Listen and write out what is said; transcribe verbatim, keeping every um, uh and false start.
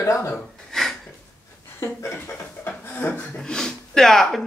Cardano. Ja.